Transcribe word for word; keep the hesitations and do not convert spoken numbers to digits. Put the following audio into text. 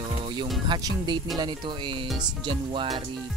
So, yung hatching date nila nito is January.